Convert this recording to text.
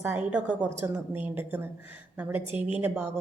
സൈഡൊക്കെ കുറച്ചൊന്ന് നീണ്ടിക്കുന്നത്, നമ്മുടെ ചെവീന്റെ ഭാഗം.